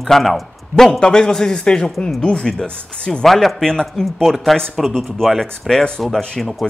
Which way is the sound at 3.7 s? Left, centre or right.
Centre.